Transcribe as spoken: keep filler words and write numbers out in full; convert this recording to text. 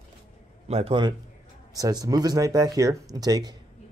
My opponent decides to move his knight back here and take.